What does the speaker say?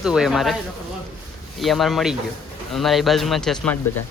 હોય અમારે એ અમારે મળી ગયો. અમારે એ બાજુમાં છે સ્માર્ટ બધા.